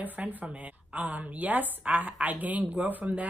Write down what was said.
Friend from it. Yes, I gained growth from that.